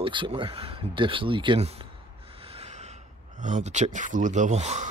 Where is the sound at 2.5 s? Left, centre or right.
Right.